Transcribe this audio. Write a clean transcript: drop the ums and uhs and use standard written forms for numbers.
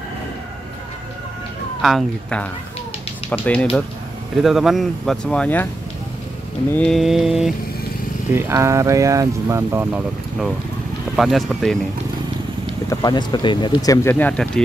Anggita. Seperti ini lur. Jadi teman-teman buat semuanya, ini di area Jumantono lur. Loh, tepatnya seperti ini. Tepatnya seperti ini. Jadi jam-jamnya ada di